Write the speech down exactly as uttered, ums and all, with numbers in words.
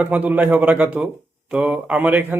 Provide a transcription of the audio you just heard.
রহমতুল্লাহ বারাকাতু। তো আমার এখানে।